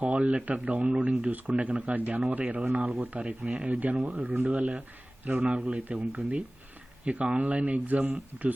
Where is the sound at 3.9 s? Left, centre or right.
Centre.